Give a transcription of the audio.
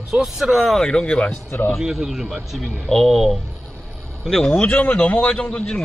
소스랑 이런 게 맛있더라. 그 중에서도 좀 맛집이네. 근데 5점을 넘어갈 정도인지는.